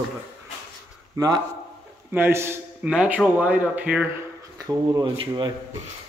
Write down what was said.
But not nice natural light up here. Cool little entryway.